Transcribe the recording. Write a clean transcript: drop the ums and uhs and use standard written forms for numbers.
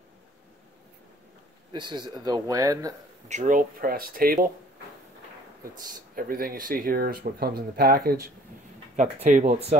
This is the Wen drill press table. It's everything you see here is what comes in the package. Got the table itself.